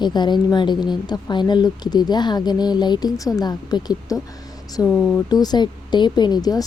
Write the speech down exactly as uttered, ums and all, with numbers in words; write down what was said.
ಹೇಗೆ ಅರೇಂಜ್ ಮಾಡಿದ್ದೀನಿ ಅಂತ. ಫೈನಲ್ ಲುಕ್ ಇದಿದೆ. ಹಾಗೆಯೇ ಲೈಟಿಂಗ್ಸ್ ಒಂದು ಹಾಕಬೇಕಿತ್ತು. So two side tape ಏನಿದೆಯೋ.